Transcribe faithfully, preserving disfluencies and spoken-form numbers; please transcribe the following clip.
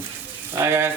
Bye guys.